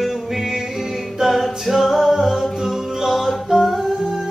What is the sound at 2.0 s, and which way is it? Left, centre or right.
Music, centre.